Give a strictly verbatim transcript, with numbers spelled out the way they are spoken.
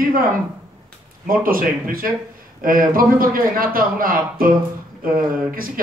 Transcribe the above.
Molto semplice, eh, proprio perché è nata un'app eh, che si chiama